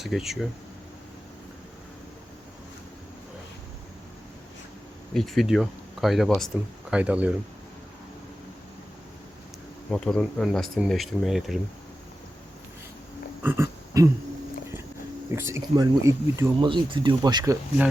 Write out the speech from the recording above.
Geçiyor. İlk video kayda bastım. Kayda alıyorum. Motorun ön lastiğini değiştirmeye getirdim. Yüksek ihtimal bu ilk video olmaz. İlk video başka.